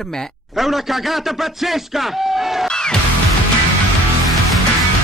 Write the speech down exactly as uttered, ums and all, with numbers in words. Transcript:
Me. È una cagata pazzesca!